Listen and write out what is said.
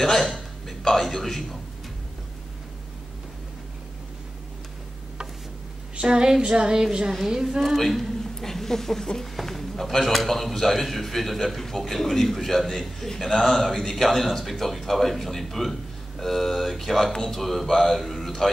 Mais pas idéologiquement. J'arrive, j'arrive, j'arrive. Oui. Après, j'aurais pendant que vous arrivez, je fais de la pub pour quelques livres que j'ai amenés. Il y en a un avec des carnets de l'inspecteur du travail, mais j'en ai peu, qui raconte le travail.